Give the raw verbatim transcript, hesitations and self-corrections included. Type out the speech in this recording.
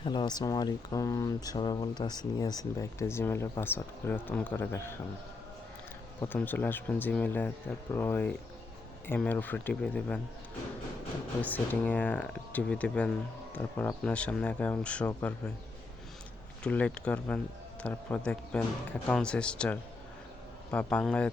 Hello, আসসালামু আলাইকুম। সবাই বলতে আছেন ইয়াসিন ভাই একটা জিমেলের পাসওয়ার্ড পরিবর্তন করে দেখান। প্রথম চলে আসবেন জিমেলে, তারপর ওই এম এর উপরে টিপে দেবেন, তারপর সেটিংয়ে টিপে দেবেন, তারপর আপনার সামনে অ্যাকাউন্ট শো করবে, একটু লেট করবেন, তারপর দেখবেন অ্যাকাউন্ট স্টার বা বাংলায়।